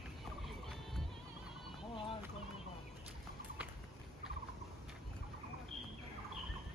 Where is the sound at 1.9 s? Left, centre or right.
Centre.